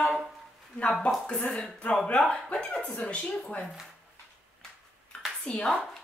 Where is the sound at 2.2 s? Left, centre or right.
Centre.